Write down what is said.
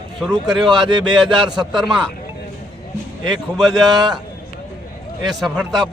શરૂ કર્યો આજે 2017માં, એ ખૂબ જ એ સફળતા.